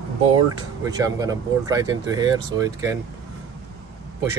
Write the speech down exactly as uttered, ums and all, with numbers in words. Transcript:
Bolt, which I'm gonna bolt right into here so it can push.